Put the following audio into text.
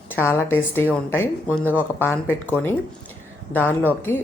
చాలా టేస్టీగా ఉంటాయి. ముందుగా ఒక పాన్ పెట్టుకొని దానిలోకి